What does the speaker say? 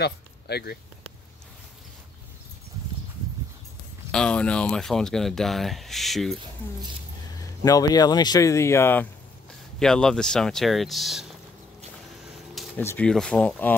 No, I agree. Oh no, my phone's gonna die. Shoot. No, but yeah, let me show you the, yeah, I love this cemetery. It's beautiful.